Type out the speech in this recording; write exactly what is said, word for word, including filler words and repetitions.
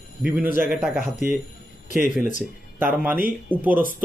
বিভিন্ন জায়গায় টাকা হাতিয়ে খেয়ে ফেলেছে। তার মানে উপরস্থ।